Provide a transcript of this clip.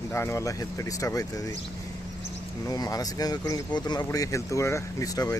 దానివల్ల health disturb అవుతుంది. నువ్వు మానసికంగా కృంగిపోతున్నప్పుడు హెల్త్ కూడా డిస్టర్బ్.